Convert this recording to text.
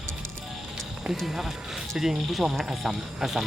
จริงๆแล้วจริงๆผู้ชมฮะอัสสัม